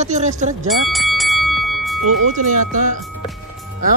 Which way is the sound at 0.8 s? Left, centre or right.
Centre.